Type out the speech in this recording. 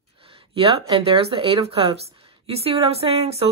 Yep, and there's the Eight of Cups. You see what I'm saying? So